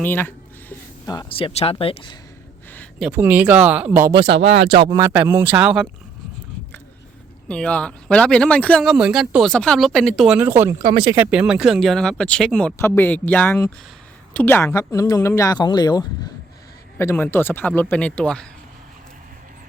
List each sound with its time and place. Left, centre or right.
0.0 s speech: centre; by 2.1 s left
3.1 s speech: centre
4.1 s speech: right
4.6 s speech: right; by 5.9 s centre
7.4 s speech: centre
11.2 s speech: centre